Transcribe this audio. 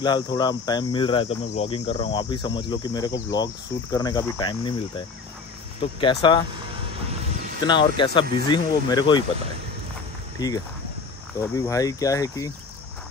फिलहाल थोड़ा टाइम मिल रहा है तो मैं व्लॉगिंग कर रहा हूँ। आप ही समझ लो कि मेरे को व्लॉग शूट करने का भी टाइम नहीं मिलता है, तो कैसा इतना और कैसा बिजी हूँ वो मेरे को ही पता है, ठीक है। तो अभी भाई क्या है कि